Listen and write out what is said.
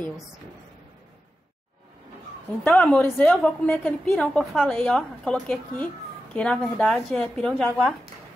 Deus. Então, amores, eu vou comer aquele pirão que eu falei, ó. Coloquei aqui, que na verdade é pirão de água.